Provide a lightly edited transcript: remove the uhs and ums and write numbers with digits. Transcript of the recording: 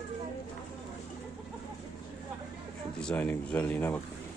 Şu dizaynın güzelliğine bakın.